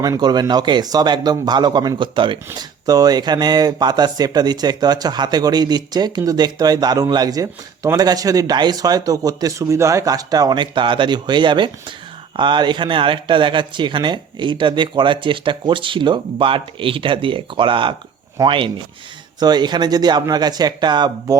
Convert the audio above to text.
Comment করবেন না, ওকে? সব একদম ভালো কমেন্ট করতে হবে। তো এখানে পাতার শেপটা দিচ্ছে, দেখতে পাচ্ছ, হাতে করেই দিচ্ছে, কিন্তু দেখতে পাই দারুণ লাগছে। তোমাদের কাছে যদি ডাইস হয় তো করতে সুবিধা হয়, কাজটা অনেক তাড়াতাড়ি হয়ে যাবে। আর এখানে আরেকটা দেখাচ্ছি, এখানে এইটা দিয়ে করার চেষ্টা করছিল, বাট এইটা দিয়ে করা হয়নি। তো এখানে যদি আপনার কাছে একটা